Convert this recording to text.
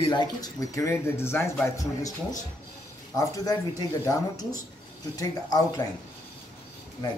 We like it. We create the designs by through these tools. After that, we take the diamond tools to take the outline like.